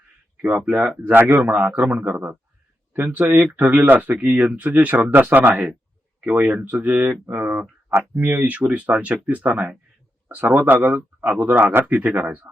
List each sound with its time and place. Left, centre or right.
0.4 s speech: centre